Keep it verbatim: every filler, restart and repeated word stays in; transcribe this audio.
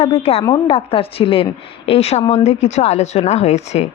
কেমন ডাক্তার ছিলেন এই সম্বন্ধে কিছু আলোচনা হয়েছে।